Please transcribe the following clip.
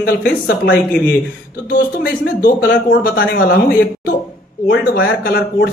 Single phase supply के लिए। तो दोस्तों मैं इसमें दो कलर कोड बताने वाला हूं, एक तो old wire colour code.